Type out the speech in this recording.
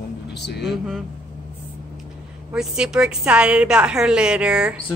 Did you see it? Mm-hmm. We're super excited about her litter.